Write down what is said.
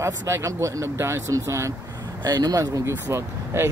I feel like I'm going to end up dying sometime. Hey, nobody's gonna give a fuck. Hey.